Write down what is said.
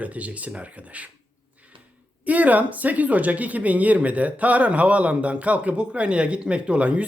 Üreteceksin arkadaşım. İran 8 Ocak 2020'de Tahran Havaalanı'ndan kalkıp Ukrayna'ya gitmekte olan